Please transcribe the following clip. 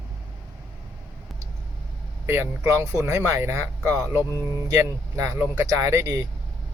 เปลี่ยนกรองฝุ่นให้ใหม่นะฮะก็ลมเย็นนะลมกระจายได้ดี